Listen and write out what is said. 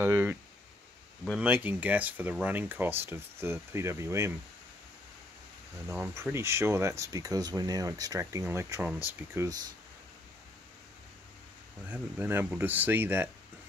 So we're making gas for the running cost of the PWM, and I'm pretty sure that's because we're now extracting electrons, because I haven't been able to see that.